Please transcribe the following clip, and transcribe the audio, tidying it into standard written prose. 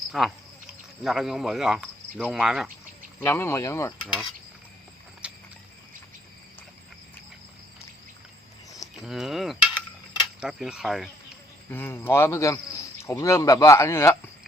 อ้าว อยากกินหมดเหรอ ลงมาเนี่ย ยังไม่หมด ยังไม่หมด เหรอ ชอบกินไข่ พอแล้วพี่เกม ผมเริ่มแบบว่าอันนี้แล้ว